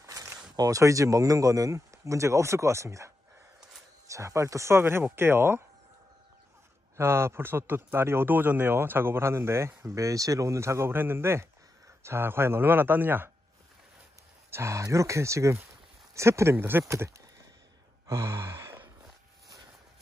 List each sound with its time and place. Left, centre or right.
0.0 s a sound: right
0.6 s speech: right
4.1 s speech: right
7.0 s speech: right
9.9 s speech: right
10.9 s speech: right
14.5 s speech: right
16.9 s speech: right
18.0 s sigh: right